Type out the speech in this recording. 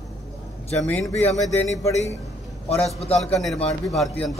जमीन भी हमें देनी पड़ी और अस्पताल का निर्माण भी भारतीय जनता।